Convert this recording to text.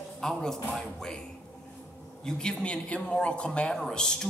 Out of my way. You give me an immoral command or a stupid.